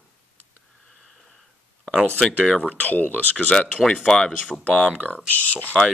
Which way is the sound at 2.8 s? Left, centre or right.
Left.